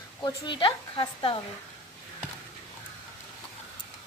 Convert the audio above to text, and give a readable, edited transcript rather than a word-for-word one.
কচুরিটা খাস্তা হবে।